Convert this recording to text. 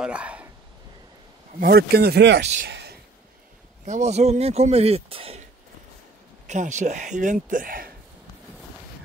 Om holken är fräsch. Det kan vara så ungen kommer hit. Kanske i vinter.